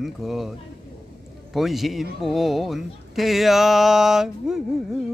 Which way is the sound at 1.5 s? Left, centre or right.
Centre.